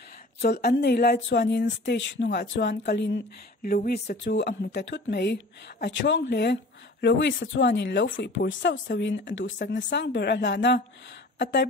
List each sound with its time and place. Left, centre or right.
0.4 s speech: left